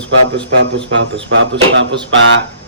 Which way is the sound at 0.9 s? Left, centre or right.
Right.